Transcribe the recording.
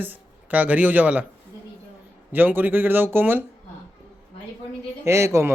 का घरी येऊ जेवायला? जेवण करून इकडे जाऊ कोमल? भाजी फोडणी देते. ए कोमल.